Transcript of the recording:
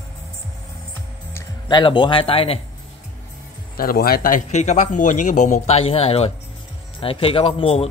Đây là bộ hai tay này. Đây là bộ hai tay. Khi các bác mua những cái bộ một tay như thế này rồi, đấy, khi các bác mua.